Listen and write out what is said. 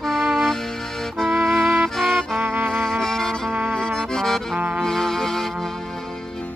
(no speech)